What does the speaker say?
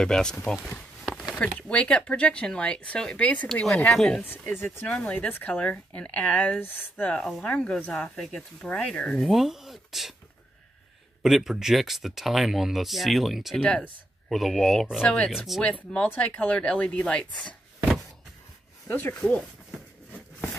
Basketball. Wake up projection light. So basically what happens is it's normally this color, and as the alarm goes off, it gets brighter. What? But it projects the time on the ceiling too. It does. Or the wall. So it's with multicolored LED lights. Those are cool.